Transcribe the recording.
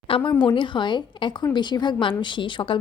আমার মনে হয় এখন বেশিরভাগ মানুষই সকাল।